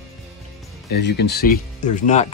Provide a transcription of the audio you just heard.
As you can see, there's not